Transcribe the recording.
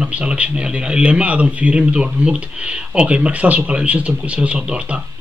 Selection ayaa la yidhaha, ilaa ma aadan fiirin mid walba, mogta. Okay, marka saas oo kale ayuu systemku isaga soo doortaa.